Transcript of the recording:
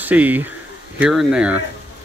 See here and there.